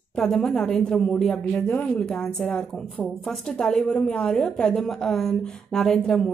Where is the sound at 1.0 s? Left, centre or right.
Centre.